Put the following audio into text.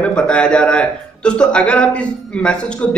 में बताया जा रहा है। दोस्तों अगर आप इस मैसेज को